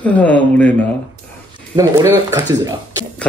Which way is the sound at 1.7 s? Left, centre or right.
Centre.